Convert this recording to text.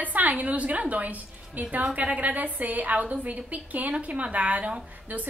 Saindo os grandões. Então eu quero agradecer ao do vídeo pequeno que mandaram, do seu.